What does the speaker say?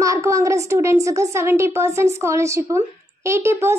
mark வாங்குற ஸ்டூடெண்ட்ஸுக்கு 70% ஸ்காலர்ஷிப்பும் 80%